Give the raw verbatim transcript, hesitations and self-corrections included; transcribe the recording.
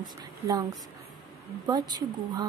Lungs. वक्ष गुहा।